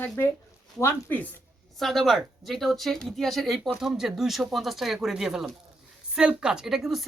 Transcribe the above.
থাকবে one piece সাদাবার, যেটা হচ্ছে ইতিহাসের এই প্রথম যে 250 টাকা করে দিয়ে ফেললাম। সেলফ কাজ, এটা কিন্তু।